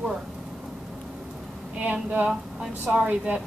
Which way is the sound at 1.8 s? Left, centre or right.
Right.